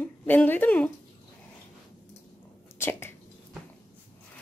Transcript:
Beni duydun mu? Çek.